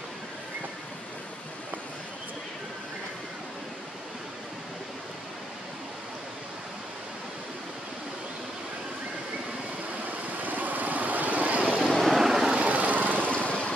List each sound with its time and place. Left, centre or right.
10.0 s vehicle: right
11.8 s vehicle: centre
12.2 s vehicle: centre
12.5 s vehicle: right
13.3 s vehicle: left